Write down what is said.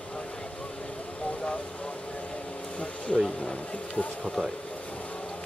こっちはいいな。ちょっとこっち硬い。